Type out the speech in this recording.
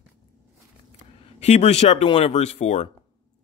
Hebrews chapter 1 and verse 4.